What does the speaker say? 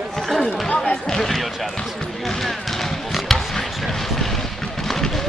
Video chat us. We'll screen share.